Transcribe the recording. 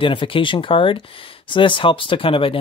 Identification card. So this helps to kind of